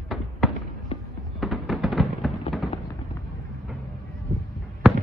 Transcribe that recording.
(no speech)